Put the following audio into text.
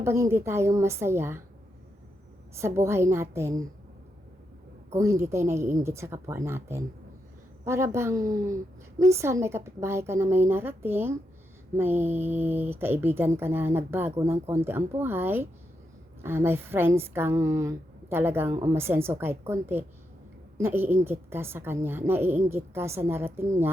Bang hindi tayo masaya sa buhay natin kung hindi tayo naiinggit sa kapwa natin? Para bang minsan may kapitbahay ka na may narating, may kaibigan ka na nagbago ng konti ang buhay, may friends kang talagang umasenso kahit konti, naiinggit ka sa kanya, naiinggit ka sa narating niya.